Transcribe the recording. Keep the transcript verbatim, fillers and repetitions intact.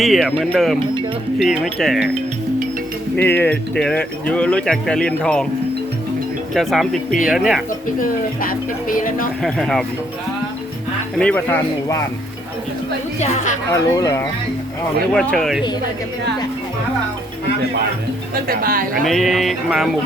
พี่อะเหมือนเดิมพี่ไม่แก่ นี่เจอยู่รู้จักแต่เรียนทอง จะสามสิบปีแล้วเนี่ย ก็ปีเออสามสิบปีแล้วเนาะ ครับ อันนี้ประธานหมู่บ้าน รู้จัก อ้าวรู้เหรออ้าวนึกว่าเชย เราจะไม่รู้จักใคร ตั้งแต่บ่าย อันนี้มาหมู่